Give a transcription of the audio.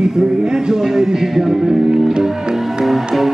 Angela, ladies and gentlemen.